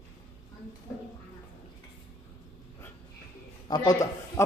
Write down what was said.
난 돈이 많아서. 아빠도.